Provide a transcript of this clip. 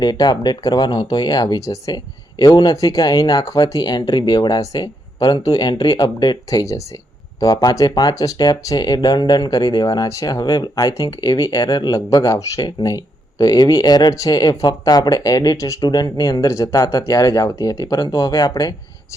Data update કરવાનો હતો એ આવી જશે. એવું નથી કે અહીં નાખવાથી એન્ટ્રી બેવડાશે, પરંતુ એન્ટ્રી અપડેટ થઈ જશે. તો આ પાંચે પાંચ સ્ટેપ છે એ ડન ડન કરી દેવાના છે. હવે I think એવી એરર લગભગ આવશે નહીં. તો એવી એરર છે એ ફક્ત આપણે એડિટ સ્ટુડન્ટની અંદર જતા હતા ત્યારે જ આવતી હતી, પરંતુ હવે આપણે